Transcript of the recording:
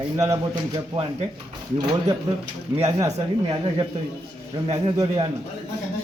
ఇళ్ళ పోతాం చెప్పు అంటే ఈ వాళ్ళు చెప్తారు, మీ అదిన వస్తుంది, మీ అదిన చెప్తుంది, మీ అదిన తోడి అన్న.